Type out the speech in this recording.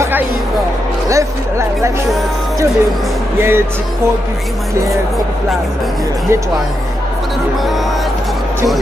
Pakaipa. Life show. Tell them, yeah, it's Copy Plaza. Net one.